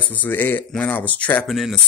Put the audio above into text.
Was at when I was trapping in the